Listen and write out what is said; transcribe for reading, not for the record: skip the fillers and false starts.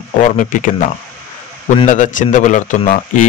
ഓർമ്മിപ്പിക്കുന്ന ഉന്നത ചിന്ത പുലർത്തുന്ന ഈ